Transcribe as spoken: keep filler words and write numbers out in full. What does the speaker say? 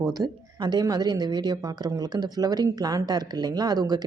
போகுது. அதே மாதிரி இந்த வீடியோ பார்க்குறவங்களுக்கு இந்த ஃப்ளவரிங் பிளான்ட்டாக இருக்குது இல்லைங்களா, அது உங்கள்.